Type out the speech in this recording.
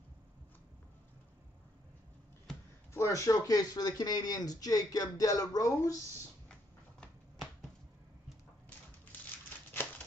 Flair Showcase for the Canadiens, Jacob De La Rose.